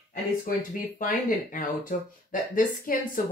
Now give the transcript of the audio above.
And it's going to be finding out that this Cancer